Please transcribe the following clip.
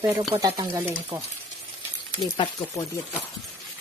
Pero po tatanggalin ko. Lipat ko po dito.